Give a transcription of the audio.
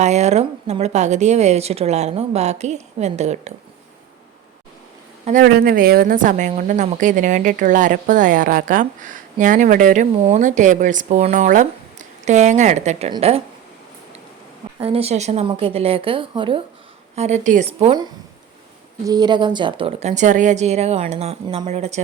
പയറും നമ്മൾ പകുതിയെ വേവിച്ചിട്ടുള്ളായിരുന്നു, ബാക്കി വെന്ത് കിട്ടും. അതവിടെ നിന്ന് വേവുന്ന സമയം കൊണ്ട് നമുക്ക് ഇതിന് വേണ്ടിയിട്ടുള്ള അരപ്പ് തയ്യാറാക്കാം. ഞാനിവിടെ ഒരു 3 ടേബിൾ സ്പൂണോളം തേങ്ങ എടുത്തിട്ടുണ്ട്. അതിനുശേഷം നമുക്കിതിലേക്ക് ഒരു അര ടീസ്പൂൺ ജീരകം ചേർത്ത് കൊടുക്കാം. ചെറിയ ജീരകമാണ് നമ്മളിവിടെ.